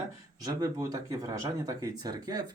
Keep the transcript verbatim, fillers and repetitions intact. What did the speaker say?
Żeby było takie wrażenie takiej cerkiewki.